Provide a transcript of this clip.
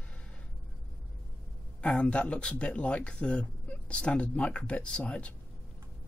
And that looks a bit like the standard micro:bit site.